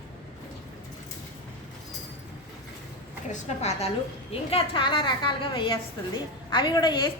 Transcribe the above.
కృష్ణ పాదాలు ఇంకా చాలా రకాలుగా వేయేస్తుంది. అవి కూడా వేసి.